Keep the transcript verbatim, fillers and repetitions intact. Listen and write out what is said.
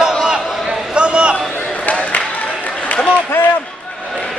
Thumb up. Thumb up. Come on, Pam.